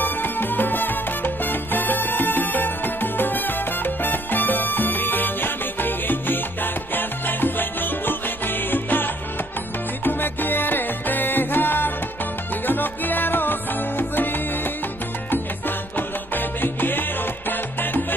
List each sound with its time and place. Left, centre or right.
0.0 s music: left
16.3 s music: left